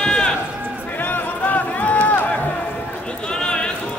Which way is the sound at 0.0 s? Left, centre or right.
Centre.